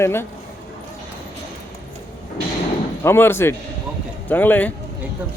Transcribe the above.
आहे ना अमर सेठ? ओके. चांगलं आहे. एकदम.